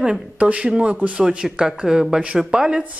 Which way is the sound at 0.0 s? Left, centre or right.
Right.